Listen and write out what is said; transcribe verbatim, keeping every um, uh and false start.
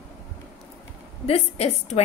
This is